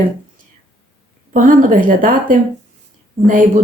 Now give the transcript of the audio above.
Погано виглядати, у неї будуть.